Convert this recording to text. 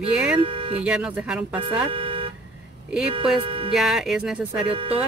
Bien y ya nos dejaron pasar. Y pues ya es necesario toda.